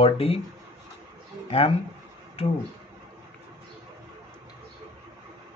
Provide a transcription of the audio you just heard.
Audi M2.